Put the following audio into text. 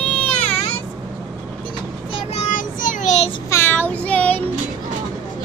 Yes. The answer is 1,000.